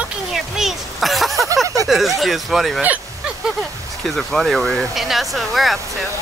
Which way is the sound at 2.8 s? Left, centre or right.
Centre.